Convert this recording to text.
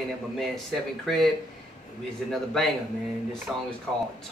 At my man Seven Crib. It's another banger, man. This song is called